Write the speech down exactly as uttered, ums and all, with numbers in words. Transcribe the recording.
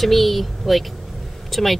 To me, like, to my